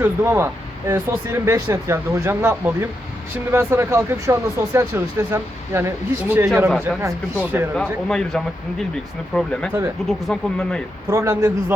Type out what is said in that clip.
Çözdüm ama sosyalin 5 net geldi hocam, ne yapmalıyım? Şimdi ben sana kalkıp şu anda sosyal çalış desem yani hiçbir şeye yaramayacak. Unutacağız zaten. Sıkıntı Ha, hiçbir şeye olacak da. yaramayacak. Ona ayıracağım vaktini dil bilgisini, probleme. Tabii. Bu 9-10 konularına ayır. Problemde hızlı.